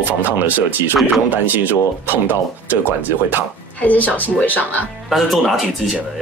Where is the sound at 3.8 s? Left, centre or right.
Left.